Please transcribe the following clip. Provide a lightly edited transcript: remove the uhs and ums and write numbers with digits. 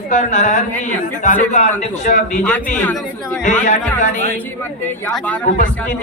नरहरजी, तालुका अध्यक्ष बीजेपी, हे या ठिकाणी उपस्थित.